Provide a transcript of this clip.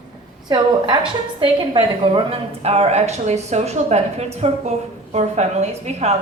So actions taken by the government are actually social benefits for poor families. We have